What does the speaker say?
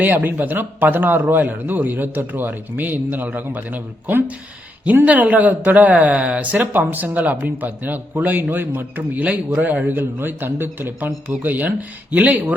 அப்படின்னு பார்த்தீங்கன்னா 16 ரூபாயிலிருந்து ஒரு 28 ரூபா வரைக்குமே இந்த நெல் ரகம் பார்த்தீங்கன்னா விற்கும். இந்த நெல் ரகத்தோட சிறப்பு அம்சங்கள் அப்படின்னு பார்த்தீங்கன்னா குலை நோய் மற்றும் இலை உர அழுகல் நோய், தண்டு துளைப்பான், புகையன், இலை உர